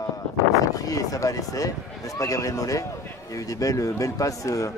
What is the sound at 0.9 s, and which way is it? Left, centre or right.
A man's voice, left.